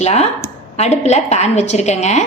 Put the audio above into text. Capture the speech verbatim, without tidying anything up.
அடுப்பில் பேன் வச்சுருக்கேங்க.